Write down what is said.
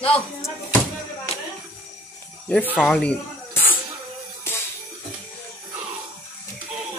No. You're falling.